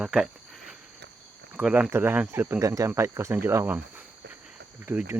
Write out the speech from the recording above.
Masyarakat. Kolam tadahan serta penggantian paip kawasan Jelawang. 7 Jun.